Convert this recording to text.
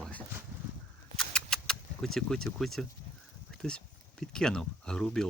Куцю, куцю, куцю. Хтось підкинув грубі.